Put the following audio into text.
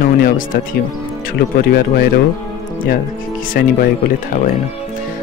नहुने अवस्था थियो। ठुलो परिवार भएर हो या किसानी भएकोले थाहा भएन।